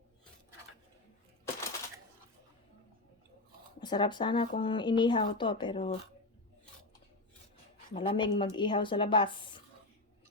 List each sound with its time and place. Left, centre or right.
3.8 s a woman's voice: centre
7.9 s a woman's voice: centre